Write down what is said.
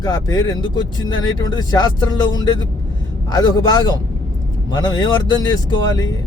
ఆ పేరు ఎందుకు వచ్చింది అనేటువంటిది శాస్త్రంలో ఉండేది, అదొక భాగం. మనం ఏం అర్థం చేసుకోవాలి?